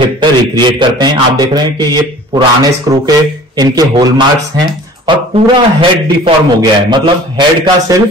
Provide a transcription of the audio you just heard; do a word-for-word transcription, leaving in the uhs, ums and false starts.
Hip पे recreate करते हैं। आप देख रहे हैं कि ये पुराने स्क्रू के इनके होल मार्क्स हैं और पूरा हेड डिफॉर्म हो गया है, मतलब हेड का सिर्फ।